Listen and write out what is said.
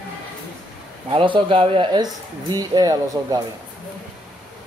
Maxaa loo soo gaabiyaa? SVA loo soo gaabiyaa.